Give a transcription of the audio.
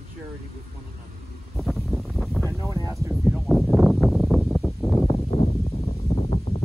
Charity with one another. And no one has to if you don't want to.